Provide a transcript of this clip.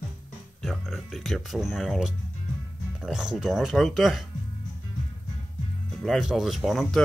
Ja, ik heb voor mij alles al goed aangesloten. Het blijft altijd spannend.